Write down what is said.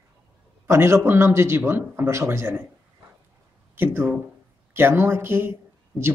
পানির অপর নাম যে জীবন আমরা সবাই জানি, কিন্তু কেন একে জীবন?